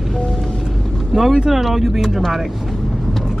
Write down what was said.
No reason at all, you being dramatic.